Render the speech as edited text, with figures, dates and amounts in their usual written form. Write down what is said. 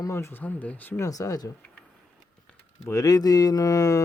3만원 주고 샀는데 10년 써야죠. 뭐 LED는.